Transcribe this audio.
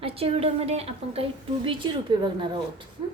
आजच्या व्हिडिओमध्ये आपण काही टू बीची रूपे बघणार आहोत.